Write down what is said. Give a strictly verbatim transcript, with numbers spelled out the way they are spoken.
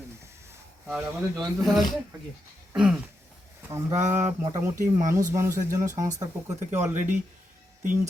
আর আমাদের জয়ন্ত স্যার আছে। আগে আমরা মোটামুটি মানুষ মানুষের জন্য সংস্থার পক্ষ থেকে অলরেডি তিন।